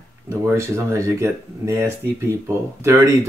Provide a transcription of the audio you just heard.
The worst is sometimes you get nasty people, dirty,